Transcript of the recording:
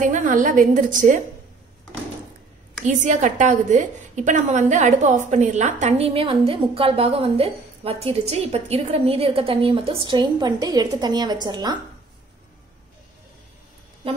பார்த்தீங்கன்னா நல்லா வெந்துருச்சு, ஈஸியாக கட் ஆகுது. இப்போ நம்ம வந்து அடுப்பை ஆஃப் பண்ணிடலாம். தண்ணியுமே வந்து முக்கால் பாகம் வந்து வத்திருச்சு. இப்போ இருக்கிற மீதி இருக்க தண்ணியை மட்டும் ஸ்ட்ரெயின் பண்ணிட்டு எடுத்து தனியாக வச்சிடலாம். நம்ம